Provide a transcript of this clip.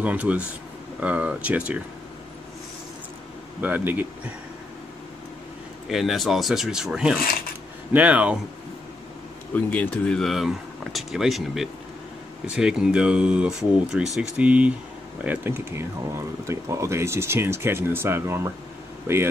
Onto his chest here. But I dig it. And that's all accessories for him. Now, we can get into his articulation a bit. His head can go a full 360. Wait, I think it can. Hold on. I think, okay, it's just chin's catching the side of the armor. But yeah,